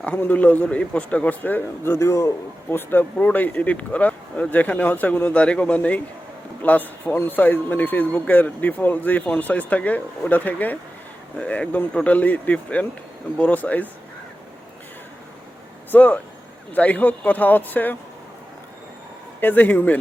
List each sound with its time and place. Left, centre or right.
0.0 s a man's voice: left
2.6 s a man's voice: left
15.9 s a man's voice: left
19.4 s a man's voice: left